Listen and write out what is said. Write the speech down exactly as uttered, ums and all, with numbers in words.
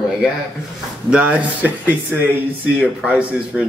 My God. Nah, he said you see your prices for.